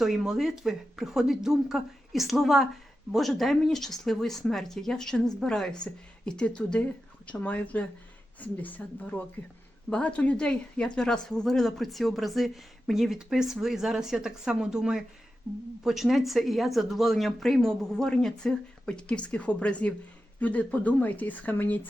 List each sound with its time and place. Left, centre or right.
0.0 s a woman's voice: centre; by 21.8 s left